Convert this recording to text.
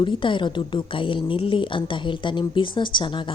ದುಡಿತಾ ಇರೋ ದುಡ್ಡು ಕೈಯಲ್ಲಿ ನಿಲ್ಲಿ ಅಂತ ಹೇಳ್ತಾ, ನಿಮ್ಮ ಬಿಸ್ನೆಸ್ ಚೆನ್ನಾಗಿ.